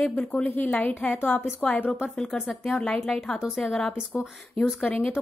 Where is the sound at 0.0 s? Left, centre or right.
Centre.